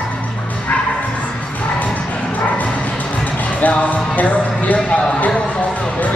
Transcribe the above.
Now, Harold is also a very